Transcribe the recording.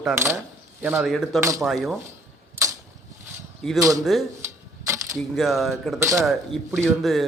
விட்டாங்க. ஏன்னா அதை எடுத்தோன்னே பாயும். இது வந்து இங்கே கிட்டத்தட்ட இப்படி வந்து.